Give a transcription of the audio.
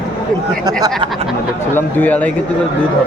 আমরা দেখছিলাম 2-2.5 কেজি করে দুধ হবে।